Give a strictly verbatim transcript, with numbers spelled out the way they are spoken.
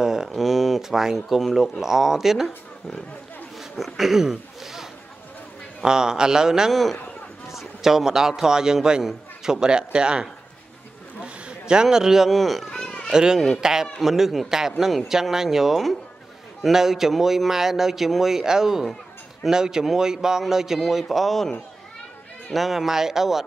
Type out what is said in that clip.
ថ្វាយអង្គមលោកល្អទៀតណា។ អឥឡូវហ្នឹងចូលមកដល់ធម៌យើងវិញ ឈប់រយៈតាអញ្ចឹងរឿងរឿងកែបមនុស្សកែបហ្នឹងអញ្ចឹងណាញោម នៅជាមួយម៉ែ នៅជាមួយឪ នៅជាមួយបង នៅជាមួយប្អូនហ្នឹង ម៉ែឪអត់។